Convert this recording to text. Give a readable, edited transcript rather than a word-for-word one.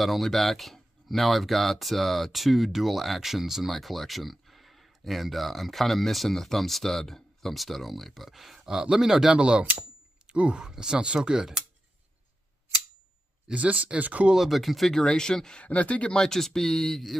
Only back. Now I've got two dual actions in my collection, and I'm kind of missing the thumb stud only. But let me know down below. Ooh, that sounds so good. Is this as cool of a configuration? And I think it might just be,